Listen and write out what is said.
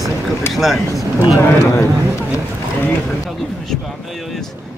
שמחה בשלימות. אלפים 700.